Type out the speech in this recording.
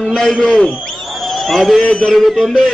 లేదు, అదే జరుగుతుంది.